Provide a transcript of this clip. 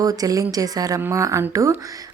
చెల్లించేశారమ్మా అంటూ.